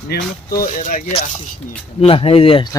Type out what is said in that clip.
নিয়ামত তো এর আগে আসিসনি এখানে। না, এই যে।